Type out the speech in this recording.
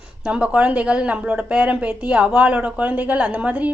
நம்ம குழந்தைகள், நம்மளோட பேரன் பேத்தி, அவாளோட குழந்தைகள், அந்த மாதிரி.